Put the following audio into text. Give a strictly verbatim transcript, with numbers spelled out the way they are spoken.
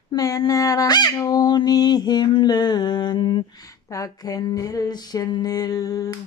Men er der nogen i himlen, der kan Niels Chanel?